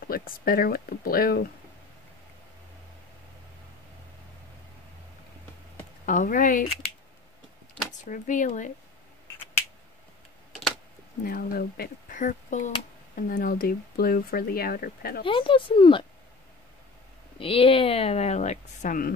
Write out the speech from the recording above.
Looks better with the blue. Alright, let's reveal it. Now a little bit of purple, and then I'll do blue for the outer petals. That doesn't look... Yeah, that looks